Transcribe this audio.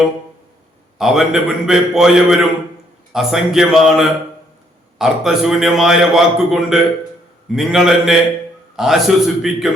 അവന്റെ മുൻപേ പോയവരും അസംഖ്യമാണ്. അർത്ഥശൂന്യമായ വാക്കുകൊണ്ട് നിങ്ങൾ എന്നെ ആശ്വസിപ്പിക്കുന്നു.